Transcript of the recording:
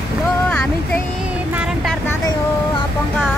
हामी चाहिँ नारायणटार जाँदै हो। अपाङ्ग।